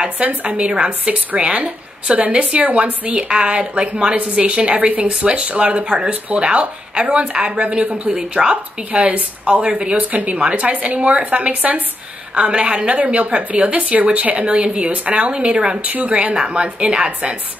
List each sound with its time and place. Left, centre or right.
0.2 s a woman's voice: right; by 8.5 s centre
8.9 s a woman's voice: right
12.9 s a woman's voice: right
15.8 s a woman's voice: right